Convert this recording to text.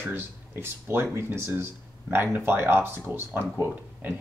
Exploit weaknesses, magnify obstacles, unquote, and